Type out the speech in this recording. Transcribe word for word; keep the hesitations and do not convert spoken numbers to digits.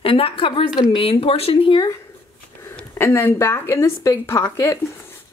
And that covers the main portion here. And then back in this big pocket,